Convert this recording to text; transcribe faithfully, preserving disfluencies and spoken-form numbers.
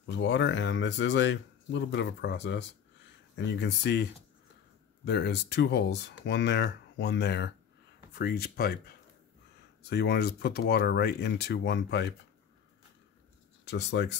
With water, and this is a little bit of a process. And you can see there is two holes, one there, one there, for each pipe. So you wanna just put the water right into one pipe, just like